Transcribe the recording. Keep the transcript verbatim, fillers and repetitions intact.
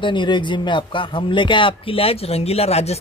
Nero EXIM में आपका हम लेके आए आपके लिए आज रंगीला राजस्थान।